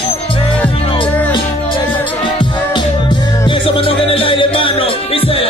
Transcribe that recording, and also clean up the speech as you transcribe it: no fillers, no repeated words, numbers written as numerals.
Esa mano en el aire, mano. Y se